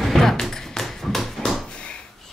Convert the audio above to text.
Так.